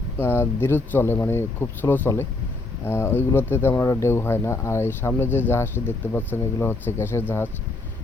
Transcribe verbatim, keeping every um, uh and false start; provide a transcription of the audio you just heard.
ধীরে চলে, মানে খুব স্লো চলে, ওইগুলোতে তেমন একটা ঢেউ হয় না। আর এই সামনে যে জাহাজটি দেখতে পাচ্ছেন এগুলো হচ্ছে গ্যাসের জাহাজ।